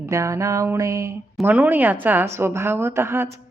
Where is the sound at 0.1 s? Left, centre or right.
Right.